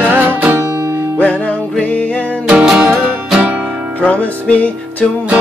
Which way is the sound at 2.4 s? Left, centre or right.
Centre.